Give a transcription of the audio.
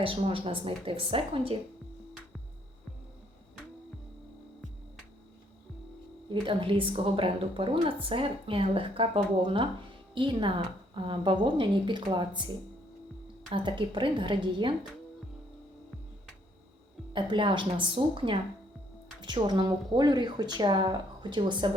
Теж можна знайти в секонді. Від англійського бренду Paruna це легка бавовна і на бавовняній підкладці. Такий принт, градієнт, пляжна сукня в чорному кольорі, хоча хотілося б